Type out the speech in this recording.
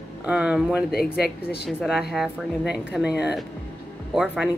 One of the exec positions that I have for an event coming up, or if I need